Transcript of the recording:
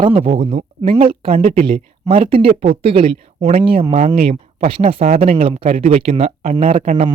പറന്നു പോകുന്നു. നിങ്ങൾ കണ്ടിട്ടില്ലേ മരത്തിന്റെ പൊത്തുകളിൽ ഉണങ്ങിയ മാങ്ങയും ഭക്ഷണ സാധനങ്ങളും കരുതി വയ്ക്കുന്ന അണ്ണാറക്കണ്ണൻ?